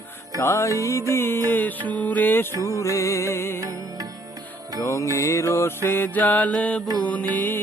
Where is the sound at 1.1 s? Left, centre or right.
Left.